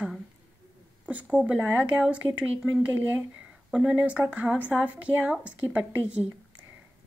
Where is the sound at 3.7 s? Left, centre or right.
Centre.